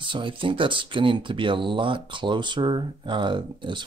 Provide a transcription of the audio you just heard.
So I think that's going to be a lot closer as